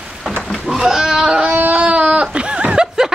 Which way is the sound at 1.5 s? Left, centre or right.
Right.